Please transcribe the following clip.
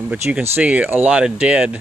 But you can see a lot of dead.